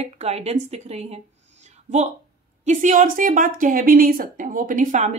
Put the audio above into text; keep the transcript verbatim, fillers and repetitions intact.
Guidance दिख रही है। वो किसी और से ये बात कह भी नहीं सकते हैं, वो अपनी फैमिली।